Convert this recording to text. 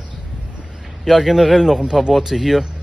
Ja, generell noch ein paar Worte hier.